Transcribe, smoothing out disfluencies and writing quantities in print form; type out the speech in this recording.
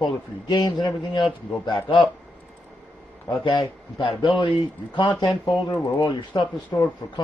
Folder for your games and everything else. You can go back up. Okay, compatibility, your content folder where all your stuff is stored for